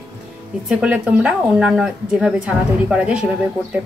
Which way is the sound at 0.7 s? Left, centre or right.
Centre.